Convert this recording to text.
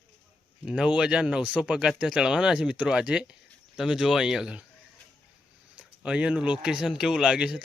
9900 પગથિયા ચડવાના છે મિત્રો આજે. તમે જુઓ અહીંયા આગળ, અહીંયાનું લોકેશન કેવું લાગે છે.